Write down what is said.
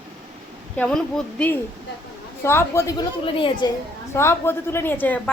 কেমন বুদ্ধি, সব গদিগুলো তুলে নিয়েছে, সব গদি তুলে নিয়েছে।